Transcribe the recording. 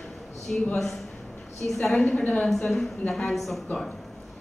She surrendered herself in the hands of God.